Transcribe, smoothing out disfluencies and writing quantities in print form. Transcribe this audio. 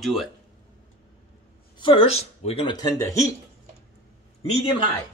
Do it. First, we're going to turn the heat medium high.